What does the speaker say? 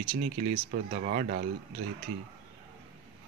बेचने के लिए इस पर दबाव डाल रही थी।